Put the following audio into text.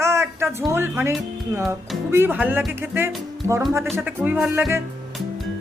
একটা ঝোল, মানে খুবই ভাল লাগে খেতে, গরম ভাতের সাথে খুবই ভাল লাগে।